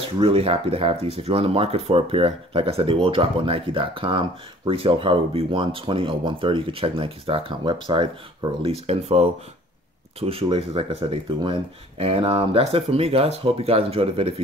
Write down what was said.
Really happy to have these. If you're on the market for a pair, like I said, they will drop on Nike.com. Retail probably will be $120 or $130. You can check Nikes.com website for release info. Two shoelaces, like I said, they threw in. And that's it for me, guys. Hope you guys enjoyed the video. If you